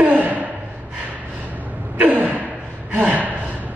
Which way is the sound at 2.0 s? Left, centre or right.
Right.